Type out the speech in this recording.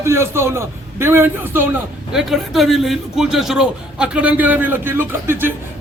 చేస్తా ఉన్నా, డిమాండ్ చేస్తా ఉన్నా, ఎక్కడైతే వీళ్ళు ఇల్లు కూల్చేసారో అక్కడంగా వీళ్ళకి ఇల్లు కట్టించి.